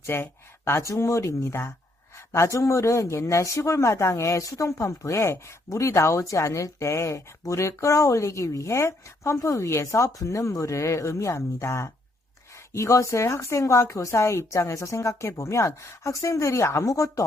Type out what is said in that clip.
마중물입니다. 마중물은 옛날 시골 마당의 수동 펌프에 물이 나오지 않을 때 물을 끌어올리기 위해 펌프 위에서 붓는 물을 의미합니다. 이것을 학생과 교사의 입장에서 생각해보면 학생들이 아무것도